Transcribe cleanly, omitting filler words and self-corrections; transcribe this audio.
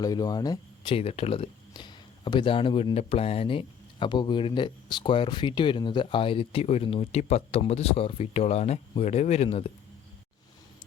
അളവിലുമാണ് ചെയ്തിട്ടുള്ളത്. അപ്പോൾ ഇതാണ് വീടിന്റെ പ്ലാന്. അപ്പോൾ വീടിന്റെ സ്ക്വയർ ഫീറ്റ് വരുന്നത് 1119 സ്ക്വയർ ഫീറ്റോളാണ് വീട് വരുന്നത്.